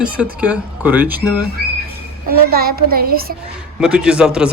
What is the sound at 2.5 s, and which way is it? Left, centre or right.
Speech, right.